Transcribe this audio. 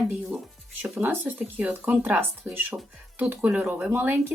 Білу, щоб у нас ось такий от контраст вийшов. Тут кольоровий маленький.